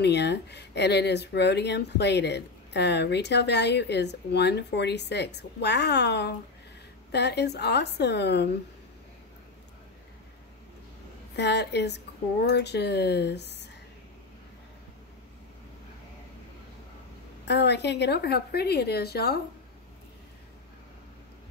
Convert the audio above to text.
And it is rhodium plated. Retail value is $146. Wow, that is awesome. That is gorgeous. Oh, I can't get over how pretty it is, y'all.